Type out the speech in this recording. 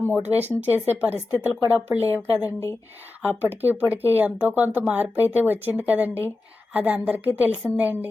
Motivation చేసే పరిస్థితులు కూడా అప్పుడు లేవు కదండి. అప్పటికి ఇప్పటికి ఎంతో కొంత మార్పు అయితే వచ్చింది కదండి. అది అందరికీ తెలిసిందే అండి.